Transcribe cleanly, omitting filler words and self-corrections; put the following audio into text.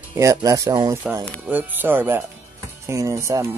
Yep, that's the only thing. Oops, sorry about seeing inside.